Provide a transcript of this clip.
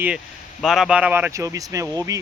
है 12 12 12 24 में, वो भी।